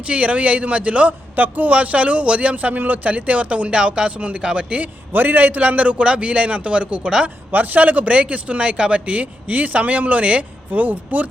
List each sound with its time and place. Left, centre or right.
0.0 s a man's voice: right
1.4 s a man's voice: right
5.1 s a man's voice: right
7.5 s a man's voice: right
10.7 s speech: right